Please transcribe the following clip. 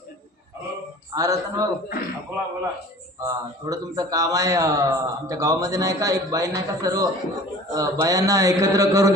हा रतन भाऊ. बोला बोला. थोडं तुमचं काम आहे. आमच्या गावामध्ये नाही का एक बाई नाही का, सर्व बायांना एकत्र करून.